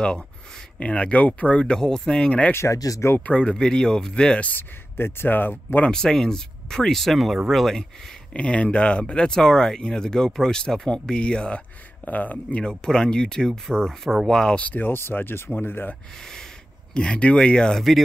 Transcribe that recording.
And I GoPro'd the whole thing, and actually I just GoPro'd a video of this that what I'm saying is pretty similar, really. And but that's all right. You know, the GoPro stuff won't be you know, put on YouTube for a while still. So I just wanted to do a video.